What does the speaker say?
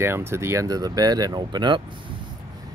Down to the end of the bed and open up.